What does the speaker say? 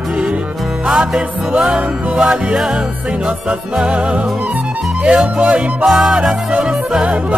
Abençoando a aliança em nossas mãos. Eu vou embora soluçando.